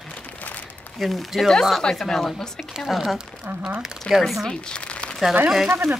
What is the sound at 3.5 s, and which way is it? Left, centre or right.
Speech, right.